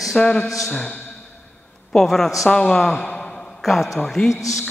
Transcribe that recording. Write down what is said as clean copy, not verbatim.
Serce powracała katolicka.